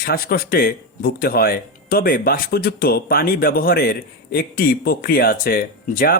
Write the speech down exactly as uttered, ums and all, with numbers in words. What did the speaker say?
শ্বাসকষ্টে ভুগতে হয়। তবে বাষ্পযুক্ত পানি ব্যবহারের একটি প্রক্রিয়া আছে, যা।